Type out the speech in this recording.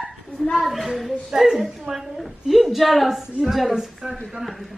It's not delicious. You jealous? You jealous?